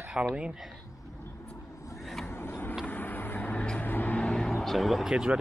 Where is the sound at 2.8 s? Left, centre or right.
Left.